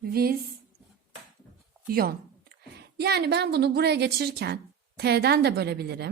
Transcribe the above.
Yani ben bunu buraya geçirirken T'den de bölebilirim.